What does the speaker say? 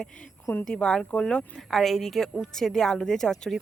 খুন্তি বার করলো, আর এদিকে উচ্ছে দিয়ে আলু দিয়ে চচ্চড়ি।